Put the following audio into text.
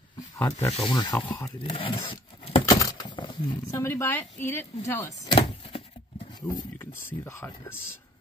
Hot pepper. I wonder how hot it is. Somebody buy it, eat it, and tell us. Ooh, you can see the hotness.